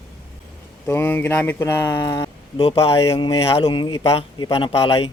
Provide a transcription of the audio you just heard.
Itong ginamit ko na lupa ay yung may halong ipa ng palay.